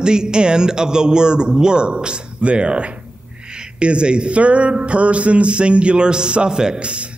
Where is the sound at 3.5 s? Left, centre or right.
Right.